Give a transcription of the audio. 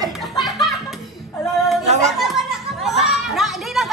Na, di na.